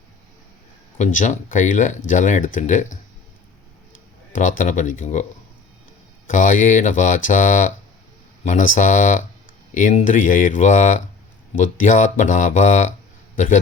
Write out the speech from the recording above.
கொஞ்சம் கையில் ஜலம் எடுத்துட்டு பிரார்த்தனை பண்ணிக்கோங்க. காயேன வாச்சா மனசா இந்திரியைர்வா புத்தியாத்மனாவா.